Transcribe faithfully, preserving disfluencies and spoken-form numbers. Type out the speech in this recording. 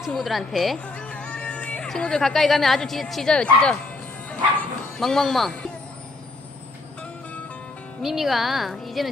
친구들한테. 친구들 가까이 가면 아주 지, 짖어요, 짖어. 멍멍멍. 미미가 이제는.